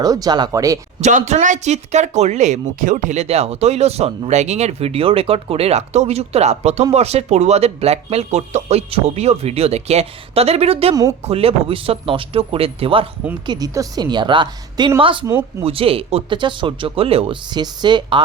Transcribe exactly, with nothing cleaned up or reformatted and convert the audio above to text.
আরও জ্বালা করে। যন্ত্রণায় চিৎকার করলে মুখেও ঢেলে দেওয়া হতো ওই লোশন। র্যাগিংয়ের ভিডিও রেকর্ড করে রাখতো অভিযুক্তরা। প্রথম বর্ষের পড়ুয়াদের ব্ল্যাকমেল করতো ওই ছবি ও ভিডিও দেখে। তাদের বিরুদ্ধে মুখ খুললে ভবিষ্যৎ নষ্ট করে দেওয়ার হুমকি দিত সিনিয়ররা। তিন মাস মুখ মুজে অত্যাচার সহ্য করলেও শেষে।